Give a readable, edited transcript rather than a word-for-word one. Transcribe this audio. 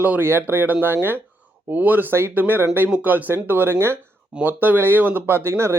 ஒரு ஏற்ற இடம் தாங்க. ஒவ்வொரு சைட்டுமே 2.75 சென்ட் வருங்க. மொத்த விலையே வந்து பார்த்தீங்கன்னா.